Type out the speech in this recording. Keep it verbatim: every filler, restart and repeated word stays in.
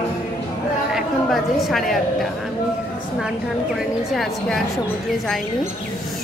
এখন বাজে সাড়ে আটটা। আমি স্নান টান করে নিয়েছি, আজকে আর সমুদ্রে যাইনি।